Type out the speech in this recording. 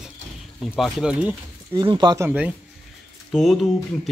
Limpar aquilo ali e limpar também todo o pinteiro.